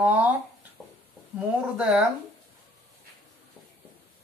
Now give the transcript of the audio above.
Not more than.